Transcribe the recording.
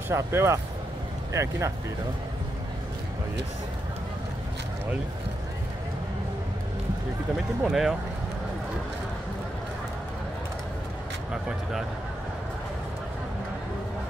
Chapéu é aqui na feira, ó. Olha esse. Olha. E aqui também tem boné, ó. A quantidade.